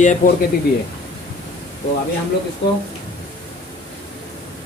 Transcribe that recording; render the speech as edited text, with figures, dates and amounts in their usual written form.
ये 4K TV है। तो अभी हम लोग इसको।